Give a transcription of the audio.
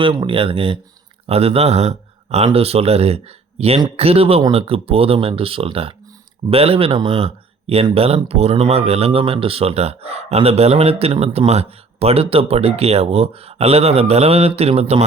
முடியாதுங்க. அதுதான் ஆண்டவர் சொல்கிறாரு, என் கிருபை உனக்கு போதும் என்று சொல்கிறார். பலவீனமா என் பலன் பூரணமாக விளங்கும் என்று சொல்கிறார். அந்த பலவீனத்தின் நிமித்தமாக படுத்த படுக்கையாவோ அல்லது அந்த பலவீனத்தின் நிமித்தமாக.